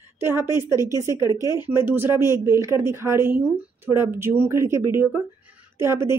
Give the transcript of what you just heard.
तो यहाँ पे इस तरीके से करके मैं दूसरा भी एक बेल कर दिखा रही हूँ, थोड़ा जूम करके वीडियो को। तो यहाँ पे।